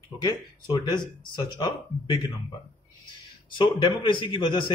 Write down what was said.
Okay, so it is such a big number. So democracy की वजह से।